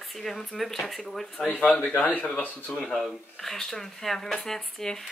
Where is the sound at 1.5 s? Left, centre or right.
Left.